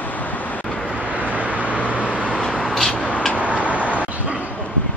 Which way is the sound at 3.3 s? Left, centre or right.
Right.